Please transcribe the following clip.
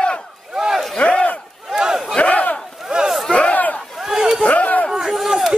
Подивіться, вже у нас.